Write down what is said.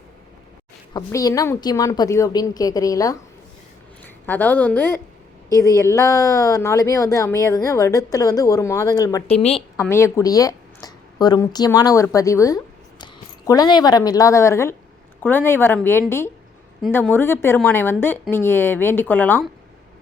அப்படி என்ன முக்கியமான பதிவு அப்படின்னு கேட்குறீங்களா? அதாவது வந்து இது எல்லா நாளுமே வந்து அமையாதுங்க. வருடத்தில் வந்து ஒரு மாதங்கள் மட்டுமே அமையக்கூடிய ஒரு முக்கியமான ஒரு பதிவு. குழந்தை வரம் இல்லாதவர்கள் குழந்தை வரம் வேண்டி இந்த முருகப்பெருமானை வந்து நீங்கள் வேண்டிக் கொள்ளலாம்.